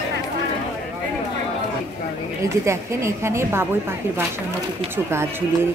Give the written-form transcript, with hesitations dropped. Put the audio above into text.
এই যে দেখেন, এখানে বাবুই পাখির বাসার মতো কিছু গাছ ঝুলিয়ে।